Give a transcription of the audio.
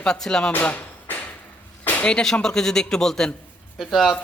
পাচ্ছিলাম আমরা, এইটা সম্পর্কে যদি একটু বলতেন। এটা।